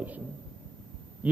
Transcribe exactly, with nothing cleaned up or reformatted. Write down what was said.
You